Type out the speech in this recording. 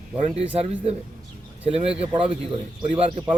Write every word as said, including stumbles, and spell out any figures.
Voluntary service দেবে? ছেলে মেয়েকে পড়াবে কী করে? পরিবারকে পালবে?